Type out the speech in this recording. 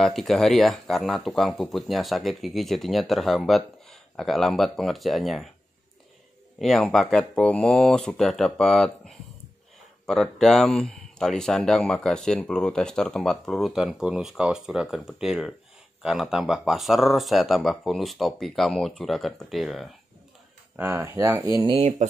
3 hari ya, karena tukang bubutnya sakit gigi jadinya terhambat, agak lambat pengerjaannya. Ini yang paket promo sudah dapat peredam, tali sandang, magasin, peluru tester, tempat peluru, dan bonus kaos Juragan Bedil. Karena tambah pasar, saya tambah bonus topi kamo Juragan Bedil. Nah, yang ini.